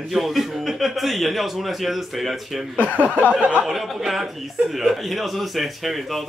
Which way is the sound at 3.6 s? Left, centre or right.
Centre.